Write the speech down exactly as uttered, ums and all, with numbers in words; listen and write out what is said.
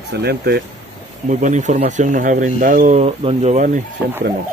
Excelente, muy buena información nos ha brindado don Giovanni, siempre nos